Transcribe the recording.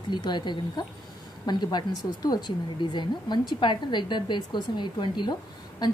అయితే కనుక మనకి బటన్స్ వస్తూ వచ్చిందండి డిజైన్. మంచి pattern, regular base కోసం 820లో. మంచి.